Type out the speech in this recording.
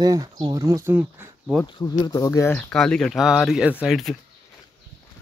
और मौसम बहुत खूबसूरत हो गया है, काली घटा आ रही है इस साइड से।